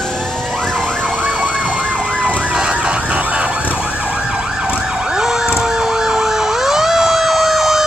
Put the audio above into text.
(no speech)